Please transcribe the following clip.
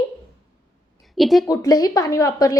इथे कुठलंही पाणी वापरले.